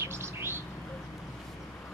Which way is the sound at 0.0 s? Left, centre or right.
Right.